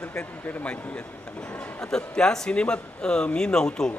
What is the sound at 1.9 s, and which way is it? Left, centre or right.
A man's voice, centre.